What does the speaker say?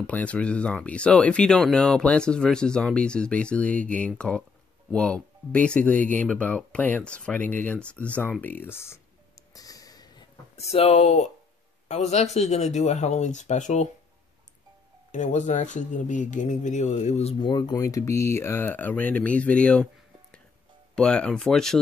Plants vs. Zombies. So if you don't know, Plants vs. Zombies is basically a game called, well, basically a game about plants fighting against zombies. So I was actually going to do a Halloween special, and it wasn't actually going to be a gaming video. It was more going to be a randomese video. But unfortunately,